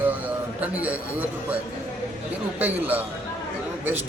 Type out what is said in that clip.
ಟನ್ನಿಗೆ 50 ರೂಪಾಯಿ, ಏನು ಉಪಯೋಗ ಇಲ್ಲ. ಅದು ಬೆಸ್ಟ್.